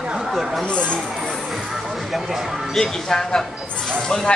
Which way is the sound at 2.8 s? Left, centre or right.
Centre.